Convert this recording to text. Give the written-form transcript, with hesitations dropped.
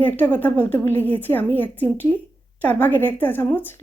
একটা কথা বলতে ভুলে গিয়েছি, আমি 1 চিমটি 4 ভাগের 1 চা চামচ।